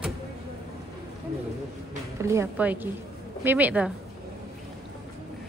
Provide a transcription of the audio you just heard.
Beli apa iki? Mimik ta?